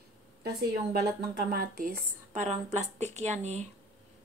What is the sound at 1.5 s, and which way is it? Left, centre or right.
Speech, right.